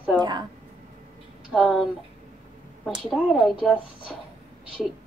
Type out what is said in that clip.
So, Yeah. When she died,